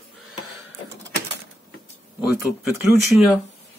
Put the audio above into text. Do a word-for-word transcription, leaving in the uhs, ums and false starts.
Ось тут підключення.